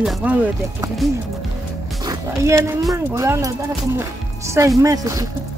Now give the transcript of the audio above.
Lavado desde aquel día, man. Ahí en el mango, le han dado como 6 meses, quizás.